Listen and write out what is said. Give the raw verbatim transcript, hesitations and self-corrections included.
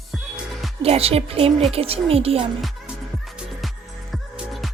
গ্যাসের ফ্লেম রেখেছি মিডিয়ামে।